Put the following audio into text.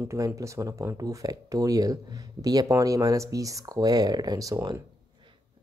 Into n plus 1 upon 2 factorial b upon a minus b squared and so on.